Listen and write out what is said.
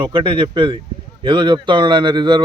ఒకటే చెప్పేది, ఏదో చెప్తా ఉన్నాడు ఆయన. రిజర్వ్.